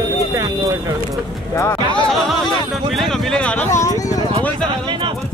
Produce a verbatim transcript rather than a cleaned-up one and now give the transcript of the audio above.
मिलेगा मिलेगा आराम से। अवल सर।